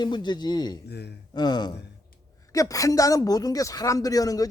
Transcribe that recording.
문제지. 네. 어. 네. 그게 판단은 모든 게 사람들이 하는 거지.